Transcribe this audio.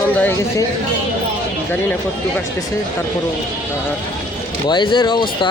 সন্ধ্যা হয়ে গেছে, জানি না কতটুকু আসতেছে, তারপরও ভয়েসের অবস্থা।